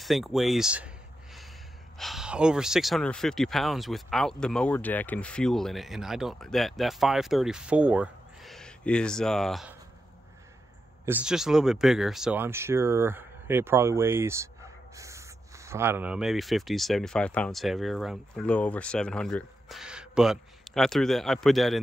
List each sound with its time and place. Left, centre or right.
0.0 s a sound: centre
2.0 s speech: centre
11.1 s speech: centre